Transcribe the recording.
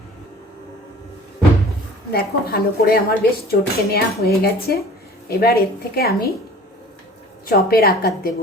দেখো ভালো করে আমার বেশ চটকে নেওয়া হয়ে গেছে। এবার এর থেকে আমি চপের আকার দেব।